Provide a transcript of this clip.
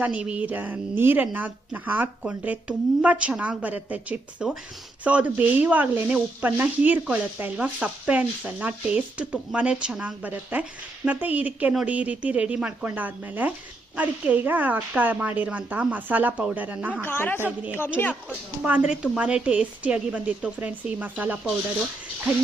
ನೀವು ಈ ನೀರನ್ನು ಹಾಕ್ಕೊಂಡ್ರೆ ತುಂಬ ಚೆನ್ನಾಗಿ ಬರುತ್ತೆ ಚಿಪ್ಸು. ಸೊ ಅದು ಬೇಯುವಾಗಲೇ ಉಪ್ಪನ್ನು ಹೀರ್ಕೊಳ್ಳುತ್ತೆ ಅಲ್ವಾ, ಸಪ್ಪೆ ಅನಿಸಲ್ಲ, ಟೇಸ್ಟ್ ತುಂಬಾ ಚೆನ್ನಾಗಿ ಬರುತ್ತೆ. ಮತ್ತು ಇದಕ್ಕೆ ನೋಡಿ, ಈ ರೀತಿ ರೆಡಿ ಮಾಡ್ಕೊಂಡಾದ್ಮೇಲೆ ಅದಕ್ಕೆ ಈಗ ಅಕ್ಕ ಮಾಡಿರುವಂತಹ ಮಸಾಲ ಪೌಡರನ್ನು ಹಾಕ್ಕೊಳ್ತಾ ಇದ್ದೀನಿ. ಆ್ಯಕ್ಚುಲಿ ತುಂಬ ಅಂದರೆ ತುಂಬಾ ಟೇಸ್ಟಿಯಾಗಿ ಬಂದಿತ್ತು ಫ್ರೆಂಡ್ಸ್ ಈ ಮಸಾಲ ಪೌಡರು.